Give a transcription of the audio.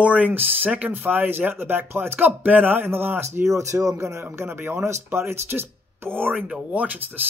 Boring second phase out the back play. It's got better in the last year or two, I'm gonna be honest, but it's just boring to watch. It's the